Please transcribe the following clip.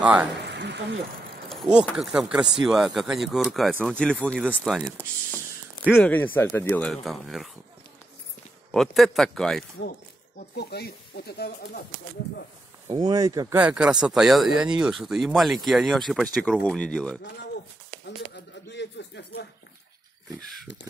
А. Ох, как там красиво, как они кувыркаются. Но телефон не достанет. Ты видишь, как они сальто делают там вверху? Вот это кайф. Вот сколько их, вот это она. Ой, какая красота. Я не видел, что это. И маленькие, они вообще почти кругов не делают. Она одно яйцо снесла. Ты что ты?